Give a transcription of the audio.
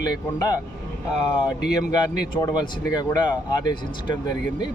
లేకుండా డిఎం గారిని చూడవలసిందిగా కూడా ఆదేశించడం జరిగింది.